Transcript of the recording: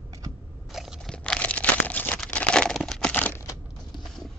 (no speech)